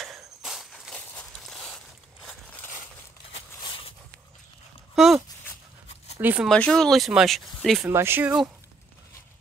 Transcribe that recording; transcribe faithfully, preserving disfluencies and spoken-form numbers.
Huh? Leaf in my shoe, leaf in my sh- leaf in my shoe.